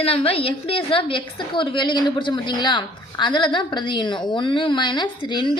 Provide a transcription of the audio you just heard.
நம்ம FTS of எக்ஸுக்கு ஒரு வேல்யூ கண்டுபிடிச்சோம் பார்த்தீங்களா? அதில் தான் பிரதியிடணும். 1 மைனஸ் 2.